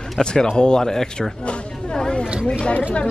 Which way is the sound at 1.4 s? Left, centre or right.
Left.